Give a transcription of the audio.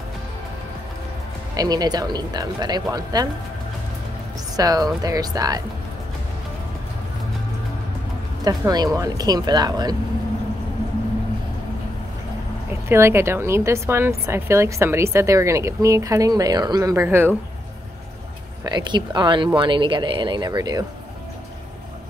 I mean, I don't need them, but I want them. So there's that. Definitely came for that one. I feel like I don't need this one. So I feel like somebody said they were going to give me a cutting, but I don't remember who. But I keep on wanting to get it and I never do.